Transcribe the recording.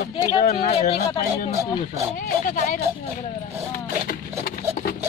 देखेको छु, यतै कता देखेको। ए, यता त आइरहेको छु म बेला बेलामा।